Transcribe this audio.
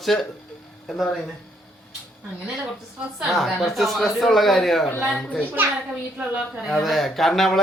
എന്താ പറയുന്നത്? അങ്ങനെയല്ല, കുറച്ച് സ്ട്രെസ്. കുറച്ച് stress ഉള്ള കാര്യമാണ് നമുക്ക്. പിള്ളേരൊക്കെ വീട്ടിലുള്ളവർക്കറിയാം. അതെ, കാരണം അവളെ.